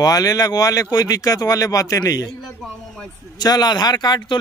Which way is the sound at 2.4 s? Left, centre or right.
Centre.